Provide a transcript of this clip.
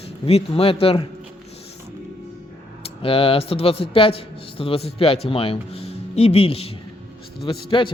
Від метр 125, 125 маємо. І більші. 125.